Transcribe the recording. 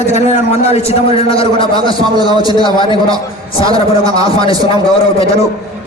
Convener మందాలి Chidambaram గారు కూడా భాగస్వాములు కావాల్సిందిగా వారిని కూడా సాదరపూర్వకంగా ఆహ్వానిస్తున్నాం. గౌరవ పెద్దలు.